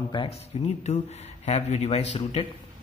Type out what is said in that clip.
Packs, you need to have your device rooted.